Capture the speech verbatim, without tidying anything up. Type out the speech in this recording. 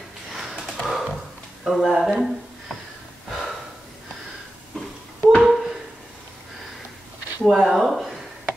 eleven, twelve.